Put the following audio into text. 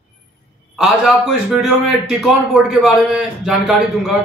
आज आपको इस वीडियो में टिकॉन बोर्ड के बारे में जानकारी दूंगा।